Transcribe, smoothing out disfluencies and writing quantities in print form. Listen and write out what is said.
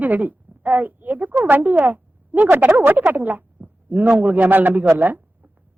Ready. எதுக்கும் வண்டிய நீங்க ஒரு தடவை ஓட்டி காட்டுங்களேன். இன்னும் உங்களுக்கு என் மேல நம்பிக்கை வரல?